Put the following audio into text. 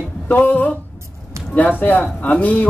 Todos, ya sea amigos,